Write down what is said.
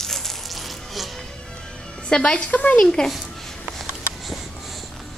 Собачка маленькая.